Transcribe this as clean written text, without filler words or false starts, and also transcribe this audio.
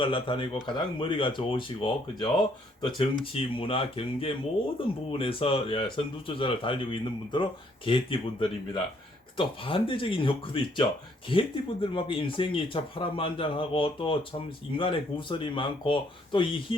나타내고 가장 머리가 좋으시고, 그죠? 또 정치, 문화, 경제 모든 부분에서 선두주자를 달리고 있는 분들은 개띠 분들입니다. 또 반대적인 효과도 있죠. 개띠 분들만큼 인생이 참 파란만장하고 또 참 인간의 구설이 많고 또 이